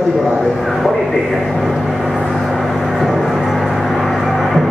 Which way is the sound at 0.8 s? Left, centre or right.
Centre.